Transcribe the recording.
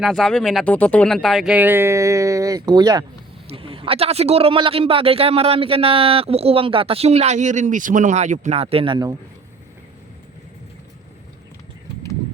Nasabi, may natututunan tayo kay kuya. At saka siguro malaking bagay kaya marami ka na kukuwang gatas, yung lahi rin mismo ng hayop natin, ano.